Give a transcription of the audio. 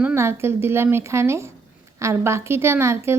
নারকেল দিলাম এখানে, আর বাকিটা নারকেল।